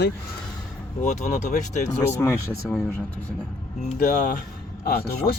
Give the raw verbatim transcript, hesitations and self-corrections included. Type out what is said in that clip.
От воно то, бачите, як зроблено. Восьмий шліцевий вже тут іде. Да. А, то Це що?